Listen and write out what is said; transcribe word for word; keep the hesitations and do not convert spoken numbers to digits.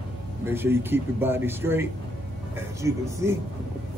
Make sure you keep your body straight, as you can see.